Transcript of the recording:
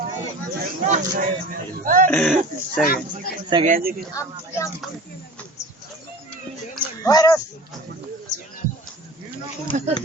सगळ्यांचे. व्हायरस.